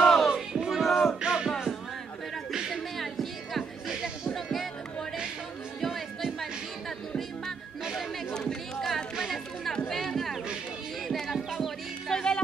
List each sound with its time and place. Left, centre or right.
0.0 s music: centre
0.6 s music: centre
0.8 s music: centre
1.2 s music: centre
3.0 s music: centre
5.8 s chatter: centre
8.3 s chatter: centre
10.1 s a sound: centre
11.2 s music: centre
12.1 s music: centre